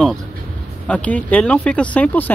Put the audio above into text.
Pronto. Aqui ele não fica 100%.